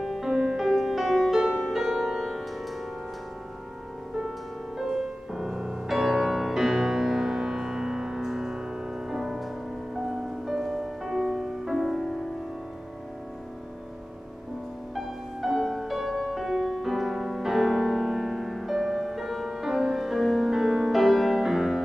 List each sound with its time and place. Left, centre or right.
0.0 s music: centre
4.7 s music: centre
15.0 s music: centre